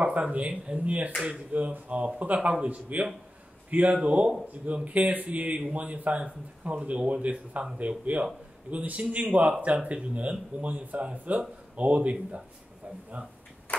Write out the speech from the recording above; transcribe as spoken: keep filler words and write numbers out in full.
박사님 엔유에스에 지금 어, postdoc하고 계시고요. 귀하도 지금 케이에스이에이 Women in Science Technology Award에 수상되었고요. 이거는 신진과학자한테 주는 Women in Science Award입니다. 감사합니다.